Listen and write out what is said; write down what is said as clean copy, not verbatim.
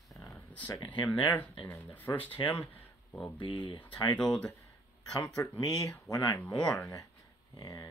The second hymn there, and then the first hymn will be titled Comfort Me When I Mourn. And